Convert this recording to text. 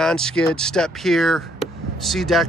Non-skid step here, SeaDek